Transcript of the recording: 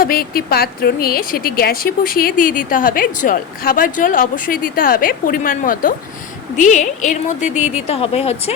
একটি পাত্র নিয়ে সেটি গ্যাসে বসিয়ে দিয়ে দিতে হবে জল। খাবার জল অবশ্যই দিতে হবে পরিমাণ মতো। দিয়ে এর মধ্যে দিয়ে দিতে হবে হচ্ছে।